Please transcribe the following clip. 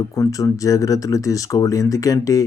కొంచెం జాగ్రత్తలు తీసుకోవాలి. ఎందుకంటే.